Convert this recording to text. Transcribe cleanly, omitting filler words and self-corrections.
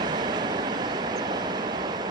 (no speech)